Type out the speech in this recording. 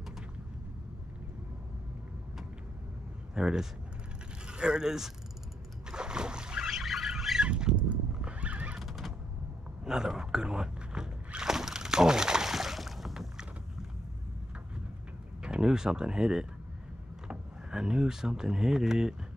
There it is. There it is. Another good one. Oh. I knew something hit it. I knew something hit it.